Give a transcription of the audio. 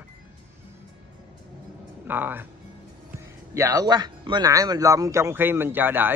Rồi. Dở quá, mới nãy mình lông trong khi mình chờ đợi.